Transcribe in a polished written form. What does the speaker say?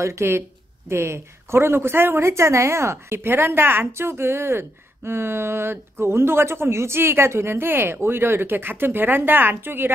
이렇게 네, 걸어놓고 사용을 했잖아요. 이 베란다 안쪽은 그 온도가 조금 유지가 되는데 오히려 이렇게 같은 베란다 안쪽이라.